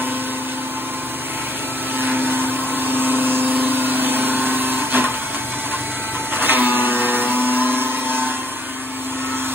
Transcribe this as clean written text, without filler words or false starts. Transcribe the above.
(no speech)